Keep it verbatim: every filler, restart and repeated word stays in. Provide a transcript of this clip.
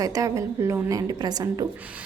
అయితే అవైలబుల్లో ఉన్నాయండి ప్రజెంట్.